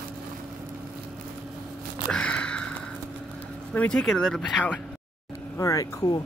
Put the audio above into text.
Let me take it a little bit out. Alright, cool.